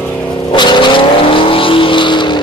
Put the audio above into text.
(no speech)